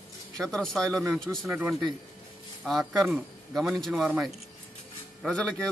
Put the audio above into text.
క్షేత్రస్థాయిలో మేము చూసినటువంటి ఆ అక్కర్ను గమనించిన వారమై ప్రజలకు.